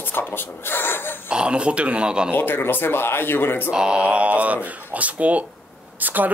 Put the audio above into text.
浸かってましたね。あのホテルの中の。ホテルの狭い湯船にずっと。あそこ浸かる。